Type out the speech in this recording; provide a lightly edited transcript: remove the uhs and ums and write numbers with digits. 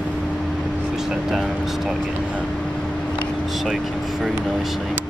Push that down and start getting that soaking through nicely.